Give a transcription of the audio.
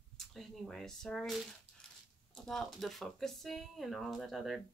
Anyway, sorry about the focusing and all that other